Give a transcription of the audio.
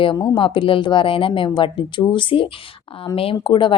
మా పిల్లల ద్వారా అయినా మేము వాటిని చూసి మేము కూడా.